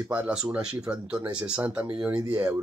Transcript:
Si parla su una cifra intorno ai 60 milioni di euro.